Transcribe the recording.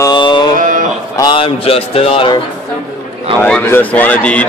I'm just an otter. I just want to DJ.